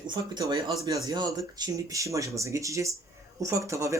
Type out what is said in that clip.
Ufak bir tavaya az biraz yağ aldık. Şimdi pişirme aşamasına geçeceğiz. Ufak tava ve